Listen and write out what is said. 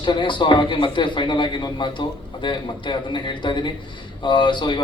ಅಷ್ಟೇ. ಸೊ ಹಾಗೆ ಮತ್ತೆ ಫೈನಲ್ ಆಗಿ ಇನ್ನೊಂದು ಮಾತು, ಅದೇ ಮತ್ತೆ ಅದನ್ನೇ ಹೇಳ್ತಾ ಇದ್ದೀನಿ. ಸೊ ಇವಾಗ.